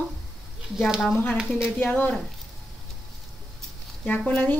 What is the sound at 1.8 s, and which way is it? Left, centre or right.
Speech, left.